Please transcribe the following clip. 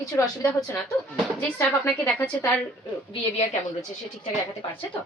কিছুর অসুবিধা হচ্ছে না তো? যে স্টাফ আপনাকে দেখাচ্ছে তার বিহেভিয়ার কেমন রয়েছে, সে ঠিকঠাক দেখাতে পারছে তো?